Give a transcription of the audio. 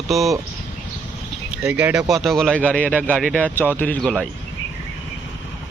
তো এই গাড়িটা কত গোলাই গাড়ি? এটা গাড়িটা 34 গোলাই।